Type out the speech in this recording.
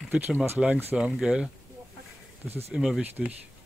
Bitte mach langsam, gell? Das ist immer wichtig.